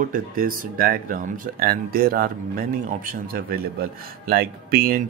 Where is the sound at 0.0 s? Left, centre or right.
Right.